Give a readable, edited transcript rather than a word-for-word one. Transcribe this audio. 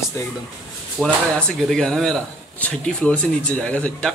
मस्त एकदम। फ़ोन अगर यहाँ से गिर गया ना मेरा, छठी फ्लोर से नीचे जाएगा। टक।